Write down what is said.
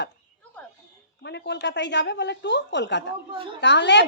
মানে কলকাতায় যাবে বলে টু কলকাতা। তাহলে।